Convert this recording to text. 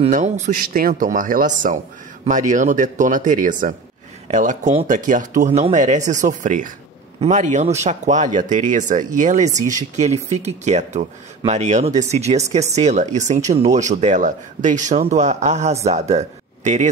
Não sustentam uma relação. Mariano detona Teresa. Ela conta que Arthur não merece sofrer. Mariano chacoalha Teresa e ela exige que ele fique quieto. Mariano decide esquecê-la e sente nojo dela, deixando-a arrasada. Teresa.